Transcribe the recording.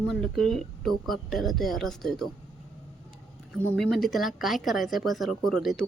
म्हणलं की टोक आपटायला तयार असतोय तो. मम्मी म्हणते, त्याला काय करायचं आहे पसारा करू दे तू.